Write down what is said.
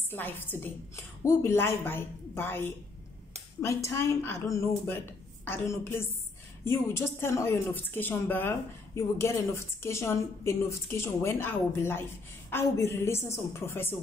Live today. We'll be live by my time. I don't know, but I don't know. Please, you will just turn on your notification bell. You will get a notification when I will be live. I will be releasing some prophecy.